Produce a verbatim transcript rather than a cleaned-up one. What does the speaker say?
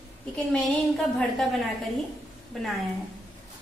लेकिन मैंने इनका भरता बनाकर ही बनाया है।